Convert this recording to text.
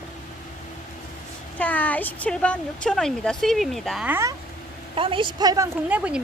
자, 27번 6,000원입니다. 수입입니다. 다음에 28번 국내분입니다.